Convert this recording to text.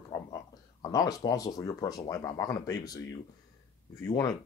I'm not responsible for your personal life. I'm not going to babysit you. If you want to